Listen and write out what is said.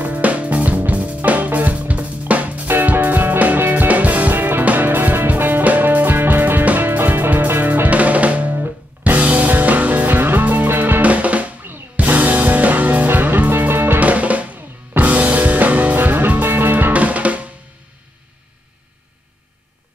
(no speech)